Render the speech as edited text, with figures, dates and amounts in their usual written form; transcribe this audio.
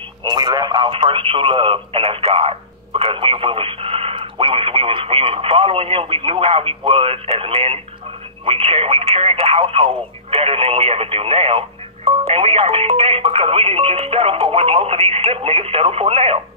When we left our first true love, and that's God. Because we was following him. We knew how he was as men. We carried the household better than we ever do now. And we got respect because we didn't just settle for what most of these slip niggas settle for now.